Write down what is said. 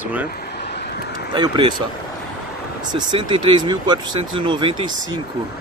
Né? Tá aí o preço, ó. 63.495.